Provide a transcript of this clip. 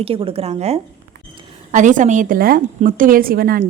கொடுக்குறாங்க. அதே சமயத்தில் முத்துவேல் சிவனாண்டி.